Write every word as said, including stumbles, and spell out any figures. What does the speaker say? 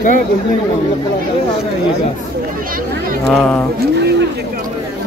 Ha.